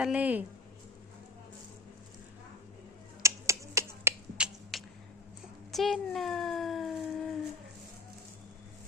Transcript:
తల్లి. చిన్న.